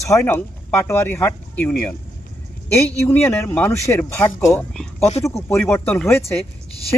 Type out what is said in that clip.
6 নং পাটোয়ারীহাট ইউনিয়ন। এই ইউনিয়নের মানুষের ভাগ্য কতটুকু পরিবর্তন হয়েছে সে